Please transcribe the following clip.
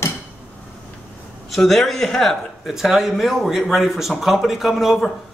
So there you have it, Italian meal. We're getting ready for some company coming over.